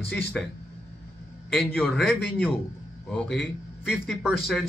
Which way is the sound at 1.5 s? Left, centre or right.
Centre.